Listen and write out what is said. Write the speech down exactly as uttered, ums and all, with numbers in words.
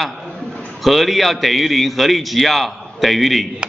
合力要等于零，合力矩要等于零。